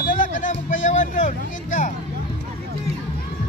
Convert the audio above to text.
Dala ka na magbayawan ron. Ingin ka.